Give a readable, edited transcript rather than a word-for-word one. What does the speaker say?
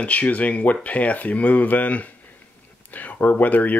Choosing what path you move in, or whether you're